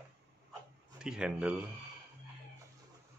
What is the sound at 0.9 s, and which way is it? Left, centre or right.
Speech, centre.